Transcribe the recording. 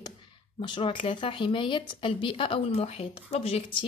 مشروع 3 حماية البيئة أو المحيط. L'objectif.